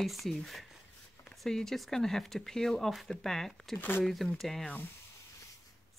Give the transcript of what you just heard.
Adhesive. So you're just going to have to peel off the back to glue them down.